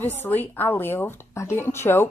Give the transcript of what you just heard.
Obviously, I lived. I didn't choke.